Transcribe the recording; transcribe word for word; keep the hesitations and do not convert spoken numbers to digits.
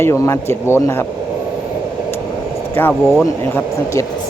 อยู่ประมาณ เจ็ด โวลต์นะครับ เก้า โวลต์นะครับ สังเกต